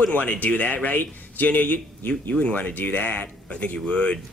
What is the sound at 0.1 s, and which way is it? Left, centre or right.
A man's voice, left.